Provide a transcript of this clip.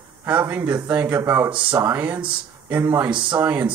Having to think about science in my science.